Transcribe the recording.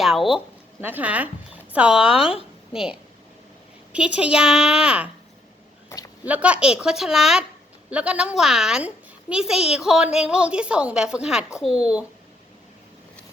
ยวนะคะสองนี่ พิชยา แล้วก็เอกคชรัตน์แล้วก็น้ำหวาน มีสี่คนเองลูกที่ส่งแบบฝึกหัดครู